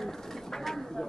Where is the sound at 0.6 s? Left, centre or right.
Centre.